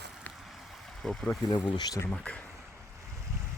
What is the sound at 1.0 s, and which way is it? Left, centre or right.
Speech, centre.